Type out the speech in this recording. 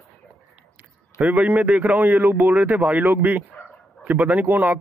अभी वही मैं देख रहा हूँ, ये लोग बोल रहे थे भाई लोग भी कि पता नहीं कौन।